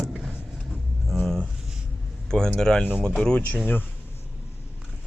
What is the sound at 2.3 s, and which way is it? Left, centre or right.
Speech, centre.